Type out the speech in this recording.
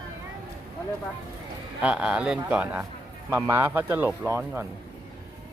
มาเลยปะ เล่นก่อนอ่ะมาม้าเขาจะหลบร้อนก่อน